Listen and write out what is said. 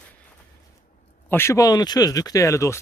Aşı bağını çözdük değerli dostlar.